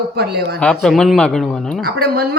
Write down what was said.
ઉપર લેવાના. આપણે મનમાં ગણવાના ને? આપણે મનમાં.